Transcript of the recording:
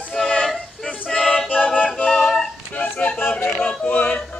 Que sepa bordar, que sepa abrir la puerta.